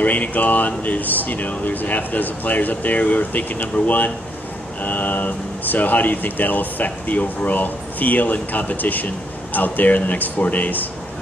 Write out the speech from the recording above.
Lorena gone. There's a half a dozen players up there. We were thinking number one. So how do you think that'll affect the overall feel and competition out there in the next 4 days?